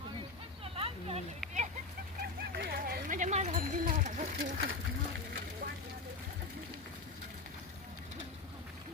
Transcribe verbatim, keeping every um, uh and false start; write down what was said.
म्हणजे माझा हात दिला होता.